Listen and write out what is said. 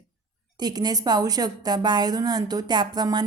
Thickness पाहू शकता, बाहेरून आणतो त्याप्रमाणे.